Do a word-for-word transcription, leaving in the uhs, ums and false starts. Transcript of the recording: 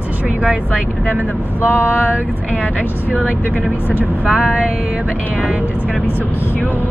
To show you guys like them in the vlogs, and I just feel like they're gonna be such a vibe and it's gonna be so cute.